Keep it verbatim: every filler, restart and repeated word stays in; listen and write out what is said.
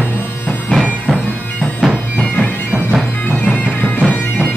(no speech)